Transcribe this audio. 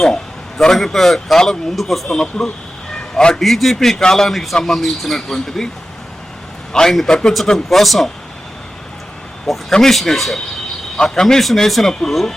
జరగట కాలం ముందుకు వస్తున్నప్పుడు ఆ డీజీపీ కాలానికి సంబంధించినటువంటిది ఆయన్ని తప్పించడం కోసం ఒక కమిషన్ వేశారు. ఆ కమిషన్ వేసినప్పుడు